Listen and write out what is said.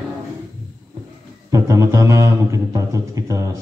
Pertama-tama mungkin patut kita